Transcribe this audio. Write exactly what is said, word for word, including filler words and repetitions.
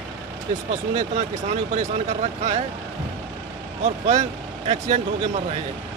इस पशु ने इतना किसान भी परेशान कर रखा है और स्वयं एक्सीडेंट होकर मर रहे हैं।